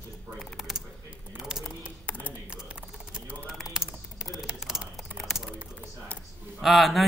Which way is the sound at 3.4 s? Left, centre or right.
Centre.